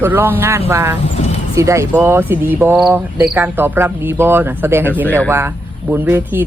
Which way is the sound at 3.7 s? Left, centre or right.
Right.